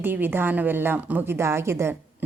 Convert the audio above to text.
ವಿಧಿ ವಿಧಾನವೆಲ್ಲ ಮುಗಿದಾಗಿದ.